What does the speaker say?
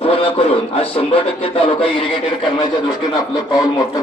पूर्ण करून आज 100% तालुका इरिगेटेड करण्याच्या दृष्टीने आपलं पाऊल मोठं.